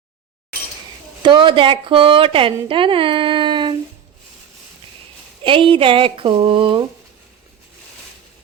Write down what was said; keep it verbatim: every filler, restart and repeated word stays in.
তো দেখো, টান টান, এই দেখো।